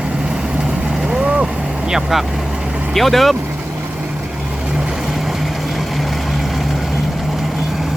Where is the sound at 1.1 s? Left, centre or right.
Right.